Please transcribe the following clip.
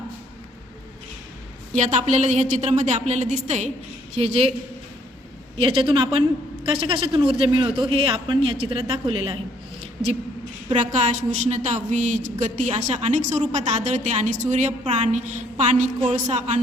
यात आपल्याला ह्या चित्रामध्ये आपल्याला दिसतंय, हे जे याच्यातून आपण कशा कशातून ऊर्जा मिळवतो हे आपण या चित्रात दाखवलेलं आहे. जी प्रकाश, उष्णता, वीज, गती अशा अनेक स्वरूपात आढळते आणि सूर्य, पाणी, कोळसा.